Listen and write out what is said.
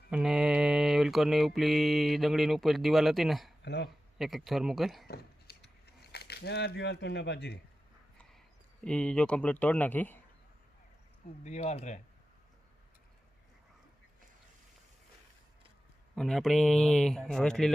અને ઓલકોરની ઉપલી ડંગળીની ઉપર દિવાલ હતી ને, હેલો, એક એક થર મૂકેલ. ક્યાં દિવાલ તોડના બાજરી? એ જો કમ્પ્લીટ તોડ નાખી. દિવાલ રે. અને આપણી હવેસલી.